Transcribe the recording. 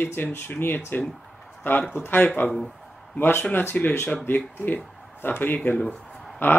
শুনিয়েছেন, তার কোথায় পাব? বাসনা ছিল এসব দেখতে, তা হয়ে গেল। আর।